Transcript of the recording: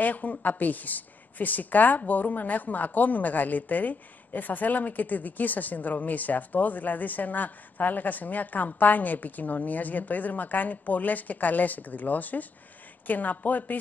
Έχουν απήχηση. Φυσικά μπορούμε να έχουμε ακόμη μεγαλύτερη. Θα θέλαμε και τη δική σας συνδρομή σε αυτό, δηλαδή θα έλεγα σε μια καμπάνια επικοινωνίας, γιατί το Ίδρυμα κάνει πολλές και καλές εκδηλώσεις. Και να πω επίσης